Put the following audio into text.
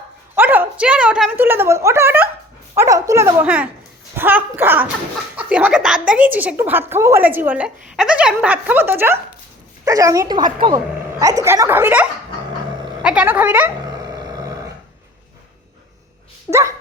ওঠো, চেয়ারে ওঠো, আমি তুলে দেবো। ওঠো ওঠো ওঠো, তুলে দেবো। হ্যাঁ ফাঁকা, তুই আমাকে দাঁত দেখিয়েছিস, একটু ভাত খাবো বলেছি বলে। এত যে আমি ভাত খাবো তো, যা তো যা, আমি একটু ভাত খাবো। এই তুই কেন খাবি রে? এই কেন খাবি রে? যা।